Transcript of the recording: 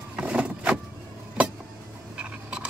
(no speech)